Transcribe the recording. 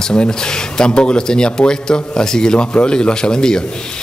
Más o menos. Tampoco los tenía puestos, así que lo más probable es que lo haya vendido.